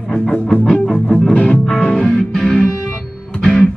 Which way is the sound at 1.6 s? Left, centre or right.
Centre.